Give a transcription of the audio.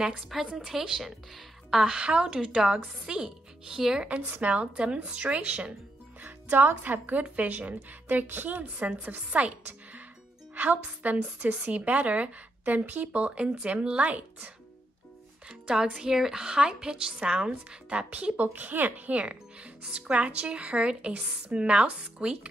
Next presentation, a How Do Dogs See, Hear, and Smell demonstration. Dogs have good vision. Their keen sense of sight helps them to see better than people in dim light. Dogs hear high-pitched sounds that people can't hear. Scratchy heard a mouse squeak.